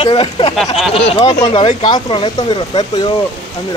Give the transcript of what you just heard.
No, con David Castro, neta, mi respeto, yo admiro.